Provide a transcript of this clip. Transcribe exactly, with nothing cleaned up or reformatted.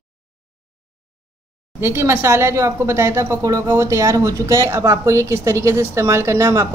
देखिए मसाला जो आपको बताया था पकौड़ों का वो तैयार हो चुका है। अब आपको ये किस तरीके से इस्तेमाल करना है हम आपको।